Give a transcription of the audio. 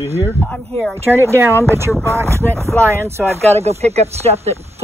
You here? I'm here. I turned it down, but your box went flying, so I've got to go pick up stuff that